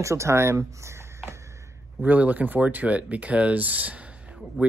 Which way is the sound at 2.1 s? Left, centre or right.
Right.